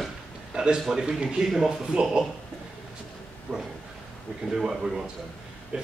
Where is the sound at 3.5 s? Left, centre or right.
Centre.